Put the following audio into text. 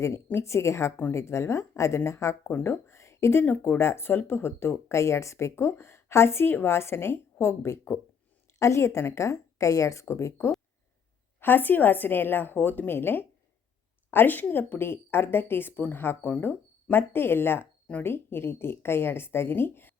ಮಿಕ್ಸಿಗೆ ಹಾಕ್ಕೊಂಡಿದ್ವಲ್ವ, ಅದನ್ನು ಹಾಕ್ಕೊಂಡು ಇದನ್ನು ಕೂಡ ಸ್ವಲ್ಪ ಹೊತ್ತು ಕೈಯಾಡಿಸ್ಬೇಕು. ಹಸಿ ವಾಸನೆ ಹೋಗಬೇಕು, ಅಲ್ಲಿಯ ತನಕ ಕೈಯಾಡಿಸ್ಕೋಬೇಕು. ಹಸಿ ವಾಸನೆ ಎಲ್ಲ ಹೋದ್ಮೇಲೆ ಅರಿಶಿಣದ ಪುಡಿ ಅರ್ಧ ಟೀ ಸ್ಪೂನ್ ಹಾಕ್ಕೊಂಡು ಮತ್ತೆ ಎಲ್ಲ ನೋಡಿ ಈ ರೀತಿ ಕೈಯಾಡಿಸ್ತಾ ಇದ್ದೀನಿ.